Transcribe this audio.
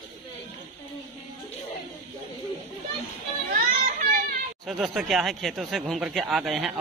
तो दोस्तों क्या है, खेतों से घूम करके आ गए हैं।